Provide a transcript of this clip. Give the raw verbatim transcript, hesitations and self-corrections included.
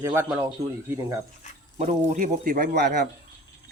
ชัยวัฒน์มาลองจูนอีกทีหนึ่งครับ มาดูที่ผมติดไว้เมื่อวานครับ